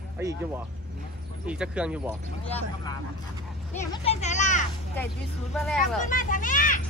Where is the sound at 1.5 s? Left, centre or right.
Centre.